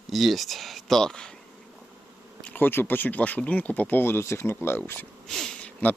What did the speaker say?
Есть. Так. Хочу почути вашу думку по поводу цих нуклеусів.